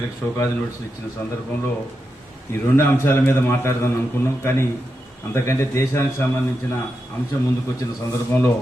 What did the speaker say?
Show cause నోటీసులు ఇచ్చిన సందర్భంలో ఈ రెండు అంశాల మీద మాట్లాడదాం అనుకున్నాం. కానీ అంతకంటే దేశానికి సంబంధించిన అంశం ముందుకు వచ్చిన సందర్భంలో.